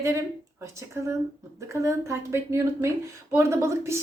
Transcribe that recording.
Ederim. Hoşça kalın, mutlu kalın. Takip etmeyi unutmayın. Bu arada balık pişiyor.